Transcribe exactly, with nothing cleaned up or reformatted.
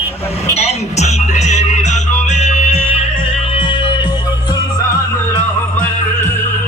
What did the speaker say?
अंधेरी रातों में सुनसान राहों पर।